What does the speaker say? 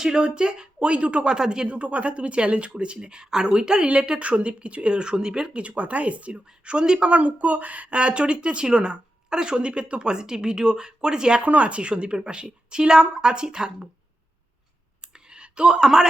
ছিল হচ্ছে ওই দুটো কথা, যে দুটো কথা তুমি চ্যালেঞ্জ করেছিলে, আর ওইটা রিলেটেড সন্দীপের কিছু কথা এসেছিলো। সন্দীপ আমার মুখ্য চরিত্রে ছিল না। আরে সন্দীপের তো পজিটিভ ভিডিও করেছি, এখনও আছি সন্দীপের পাশে, ছিলাম, আছি, থাকবো। তো আমার।